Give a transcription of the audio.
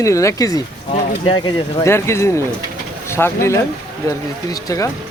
নিলেন 1 KG? 1.5 KG আছে ভাই। 1.5 কেজি নিলেন। শাক নিলেন 1.5 কেজি 30 টাকা।